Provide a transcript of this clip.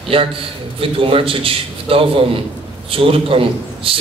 Jak wytłumaczyć wdowom, córkom,